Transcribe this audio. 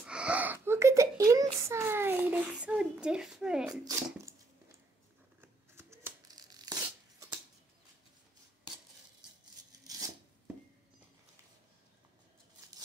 Look at the inside. It's so different.